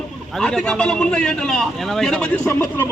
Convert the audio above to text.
అధిక బలమున్న ఎడల 80 సంవత్సరములు.